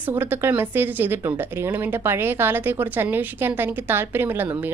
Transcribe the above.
സുഹൃത്തുക്കൾ മെസ്സേജ് ചെയ്തിട്ടുണ്ട്. രേണുവിന്റെ പഴയ കാലത്തെക്കുറിച്ച് അന്വേഷിക്കാൻ തനിക്ക് താല്പര്യമില്ലെന്നും.